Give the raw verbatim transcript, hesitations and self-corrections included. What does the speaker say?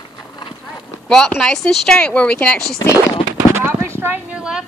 Walk nice and straight where we can actually see you. Aubrey, straighten your left.